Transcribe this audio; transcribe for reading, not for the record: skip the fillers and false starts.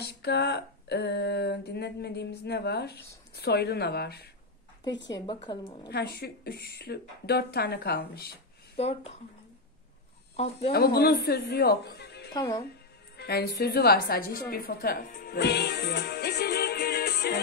Başka dinletmediğimiz ne var? Soyluna var. Peki bakalım ona. Ha şu üçlü, dört tane kalmış. Dört tane. Atlayalım Ama bunun sözü yok. Tamam. Yani sözü var sadece, hiçbir fotoğraf böyle yok.